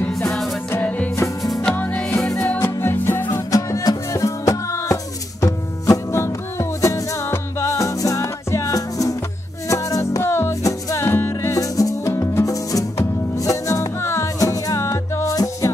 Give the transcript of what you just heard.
Та веселі, хто не йде у печеру, той не млиноман. Світлом буде нам багаття на розлогім берегу. Млиноманія то.